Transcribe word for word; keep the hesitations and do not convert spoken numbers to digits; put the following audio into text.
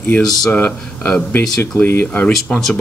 Is uh, uh, basically uh, responsible.